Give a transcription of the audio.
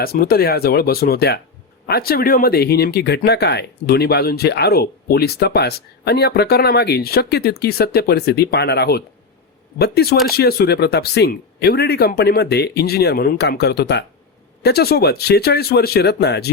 मृतदेहाजवळ बसून होत्या. आजच्या व्हिडिओमध्ये ही नेमकी घटना काय, दोन्ही बाजूंचे आरोप, पोलीस तपास आणि या प्रकरणामागील शक्य तितकी सत्य परिस्थिती पाहणार आहोत. 32 वर्षीय सूर्यप्रताप सिंग एव्हरेडी कंपनीमध्ये इंजिनियर म्हणून काम करत होता. त्याच्यासोबत 46 वर्षीय रत्ना जी.